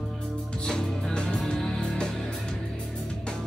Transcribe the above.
Tonight.